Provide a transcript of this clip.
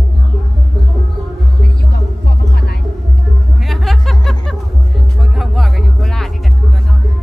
อันนี้อยู่กับพ่อคำมอดหลาย คนคำมอดก็อยู่โคราชนี่กันตัวเนาะ